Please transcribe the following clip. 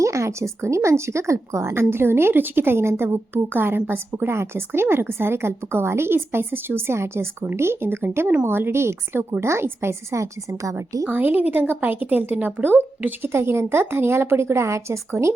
Add చేసుకుని మంచిగా కలుపుకోవాలి. అందులోనే రుచికి తగినంత ఉప్పు, కారం, పసుపు కూడా యాడ్ చేసుకుని మరొకసారి కలుపుకోవాలి. ఈ స్పైసెస్ చూసి యాడ్ చేసుకోండి, ఎందుకంటే మనం ఆల్రెడీ ఎగ్స్లో కూడా ఈ స్పైసెస్ యాడ్ చేసాం కాబట్టి. ఆయిల్ ఈ విధంగా పైకి తేలుతున్నప్పుడు రుచికి తగినంత ధనియాల పొడి కూడా యాడ్ చేసుకొని.